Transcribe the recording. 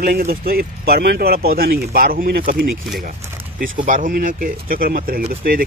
लेंगे दोस्तों, ये परमानेंट वाला पौधा नहीं है, 12 महीना कभी नहीं खिलेगा, तो इसको 12 महीना के चक्कर मत रहेंगे दोस्तों। ये।